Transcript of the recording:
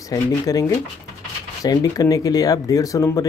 Sending करेंगे। Sending करने के लिए आप 150 नंबर।